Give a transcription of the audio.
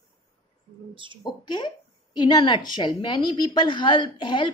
Okay. In a nutshell, many people help.